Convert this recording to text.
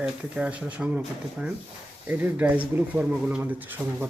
থেকে আসলে সংগ্রহ করতে পারেন। এটার ড্রাইসগুলো, ফর্মাগুলো আমাদের সংগ্রহ।